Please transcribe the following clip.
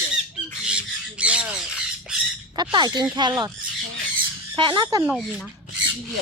กินหญ้า กระต่ายกินแครอทแพะน่าจะนมนะ เหยียบ